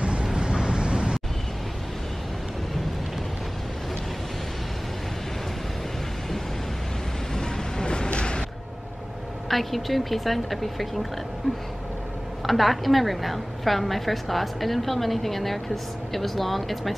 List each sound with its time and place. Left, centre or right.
0.2 s vehicle: right
7.3 s a sound: left
9.5 s a woman's voice: centre
12.4 s a woman's voice: centre